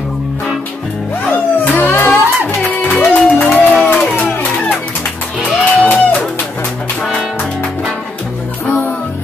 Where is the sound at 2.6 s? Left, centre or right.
Left.